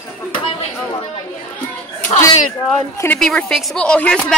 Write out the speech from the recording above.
Dude, can it be refixable? Oh, here's the back.